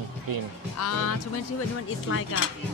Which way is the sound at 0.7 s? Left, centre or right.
Left.